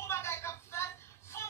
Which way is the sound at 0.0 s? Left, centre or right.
Left.